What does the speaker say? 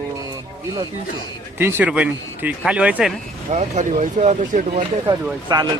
दिला 300. 300 रुपयांनी. ठीक, खाली व्हायचं आहे ना? हा, खाली व्हायचं आता. शेट म्हणते खाली व्हायचं. चालेल.